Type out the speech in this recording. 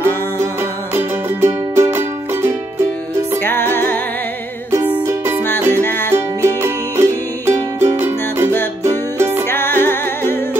On. Blue skies smiling at me, nothing but blue skies.